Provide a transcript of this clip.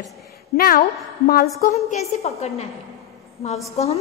Now mouse को हम कैसे पकड़ना है, माउस को हम